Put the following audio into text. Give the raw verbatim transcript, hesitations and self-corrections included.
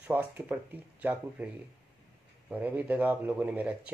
स्वास्थ्य के प्रति जागरूक रहिए। और अभी तक आप लोगों ने मेरा।